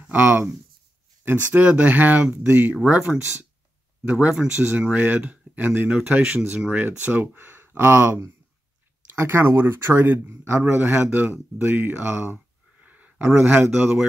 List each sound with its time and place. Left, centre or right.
0.0 s speech: right
12.8 s a sound: right
13.5 s speech: right